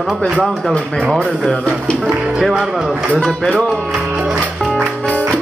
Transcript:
No pensábamos que a los mejores, de verdad. Qué bárbaros. Desde Perú.